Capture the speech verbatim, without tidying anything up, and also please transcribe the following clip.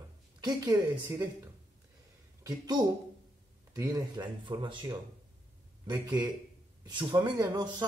¿Qué quiere decir esto? Que tú tienes la información de que su familia no sabe.